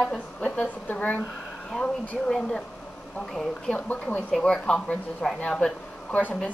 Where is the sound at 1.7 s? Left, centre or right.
Centre.